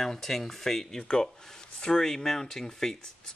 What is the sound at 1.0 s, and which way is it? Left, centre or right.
Speech, left.